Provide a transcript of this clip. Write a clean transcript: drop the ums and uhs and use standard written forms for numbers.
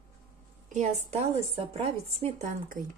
И осталось заправить сметанкой.